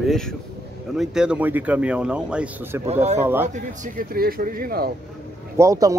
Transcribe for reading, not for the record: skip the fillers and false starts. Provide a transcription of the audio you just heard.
Eixo. Eu não entendo muito de caminhão não, mas se você puder falar. 4,25 entre eixo original. Qual o tamanho?